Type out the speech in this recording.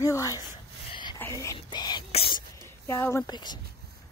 Real life. Olympics. Yeah, Olympics.